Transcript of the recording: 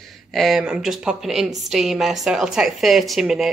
I'm just popping it in steamer, so it'll take 30 minutes.